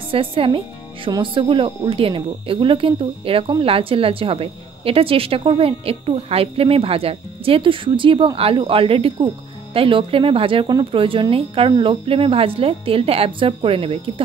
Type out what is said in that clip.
আস্তে আস্তে আমি সমস্তগুলো উল্টিয়ে নেব। এগুলো কিন্তু এরকম লালচে লালচে হবে। এটা চেষ্টা করবেন একটু হাই ফ্লেমে ভাজার। যেহেতু সুজি এবং আলু অলরেডি কুক, তাই লো ফ্লেমে ভাজার কোনো প্রয়োজন নেই, কারণ লো ফ্লেমে ভাজলে তেলটা অ্যাবজর্ব করে নেবে, কিন্তু